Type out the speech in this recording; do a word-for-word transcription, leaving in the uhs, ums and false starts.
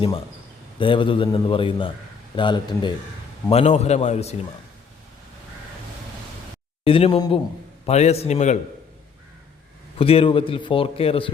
Cinema Devadoothan എന്ന് പറയുന്ന ലാലേട്ടന്റെ മനോഹരമായൊരു സിനിമ. ഇതിനു മുമ്പും പഴയ സിനിമകൾ പുതിയ രൂപത്തിൽ ഫോർ കെ.